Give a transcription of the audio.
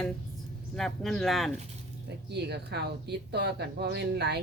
รับเงินล้าน ตะกี้กับเขาติดต่อกันเพราะแม่นหลาย